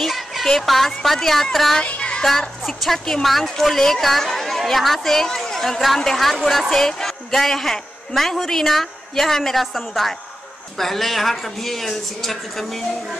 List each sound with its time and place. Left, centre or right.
0.0 s speech: centre
1.9 s child singing: left
2.2 s a woman's voice: centre